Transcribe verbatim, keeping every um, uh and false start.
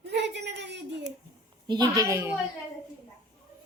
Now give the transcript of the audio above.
नाही, नका दीदी. ये, ये, ये, ये.